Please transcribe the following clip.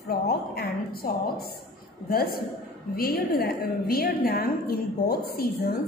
Frock and socks. Girls wear them in both seasons.